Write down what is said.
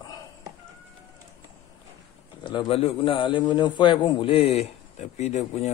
Kalau balut guna aluminium foil pun boleh, tapi dia punya